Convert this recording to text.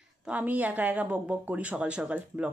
তো আমি একা একা বক বক করি সকাল সকাল ব্লগ।